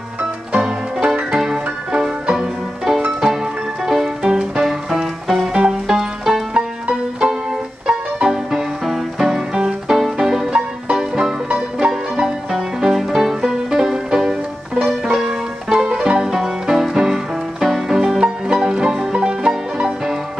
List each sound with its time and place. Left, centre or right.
1.0 s music: right
4.6 s music: centre
5.5 s music: centre
6.5 s music: right
8.5 s music: centre
9.9 s music: centre
11.1 s music: right
12.2 s music: centre
15.7 s music: right